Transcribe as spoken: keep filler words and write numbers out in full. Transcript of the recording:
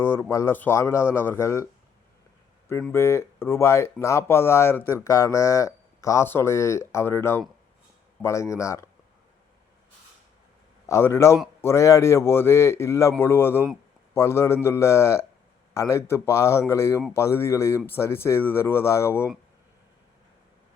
மல்லர் சுவாமிநாதன் அவர்கள் பின்பு ரூபாய் நாற்பதாயிரத்திற்கான காசோலையை அவரிடம் வழங்கினார். அவரிடம் உரையாடிய போது இல்லம் முழுவதும் பழுதடைந்துள்ள அனைத்து பாகங்களையும் பகுதிகளையும் சரி செய்து தருவதாகவும்.